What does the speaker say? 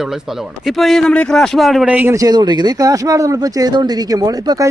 ഉള്ള സ്ഥലമാണ്. ഇപ്പോൾ ഈ നമ്മൾ ഈ ക്രാഷ് ബാർഡ് ഇവിടെ ഇങ്ങനെ ചെയ്തുകൊണ്ടിരിക്കുന്നത്, ഈ ക്രാഷ് ബാർഡ് നമ്മളിപ്പോൾ ചെയ്തുകൊണ്ടിരിക്കുമ്പോൾ ഇപ്പോൾ